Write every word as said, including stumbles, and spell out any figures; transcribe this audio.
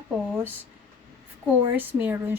Tapos, of course, meron.